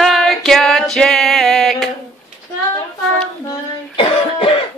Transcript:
Kia Jack.